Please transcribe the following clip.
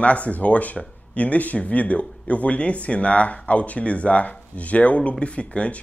Onassis Rocha e neste vídeo eu vou lhe ensinar a utilizar gel lubrificante.